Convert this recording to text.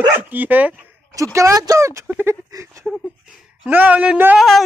चुकी है, चुकी। No, no, no.